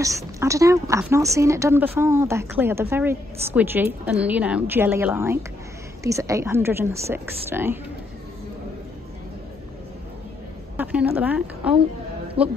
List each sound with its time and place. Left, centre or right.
0.0 s a woman's voice: centre
10.8 s speech: centre
12.4 s speech: centre